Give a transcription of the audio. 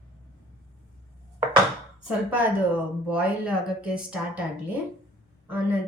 ಸ್ವಲ್ಪ ಅದು ಬಾಯ್ಲ್ ಆಗೋಕ್ಕೆ ಸ್ಟಾರ್ಟ್ ಆಗಲಿ. ಆನಂತರ.